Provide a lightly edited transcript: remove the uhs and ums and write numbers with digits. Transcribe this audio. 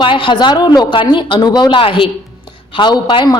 उपाय हजारो लोकांनी अनुभवला आहे. हा उपाय.